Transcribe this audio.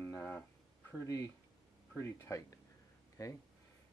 Pretty tight. Okay.